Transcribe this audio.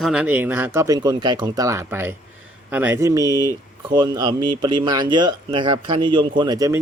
ท่านั้นเองนะฮะก็เป็นกลไกของตลาดไป อันไหนที่มีคนมีปริมาณเยอะนะครับ ค่านิยมคนอาจจะไม่